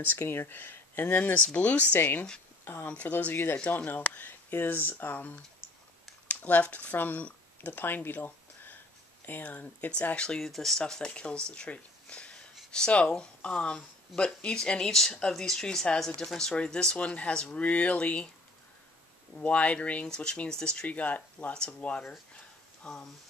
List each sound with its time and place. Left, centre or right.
0.2 s speech: left
0.6 s speech: left
1.5 s speech: left
2.6 s speech: left
2.9 s speech: left
7.8 s speech: left; by 10.4 s centre
10.4 s speech: centre
10.8 s speech: centre
19.3 s speech: left